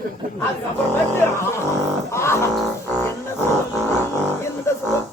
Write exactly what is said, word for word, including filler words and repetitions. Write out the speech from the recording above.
அதுக்கப்புறமேட்டு ஆ, ஆ, என்ன சுகம், இந்த சுகம்.